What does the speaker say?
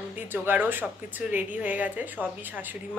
জোগাড়ও সব কিছু রেডি হয়ে গেছে, সবই শাশুড়ি মা।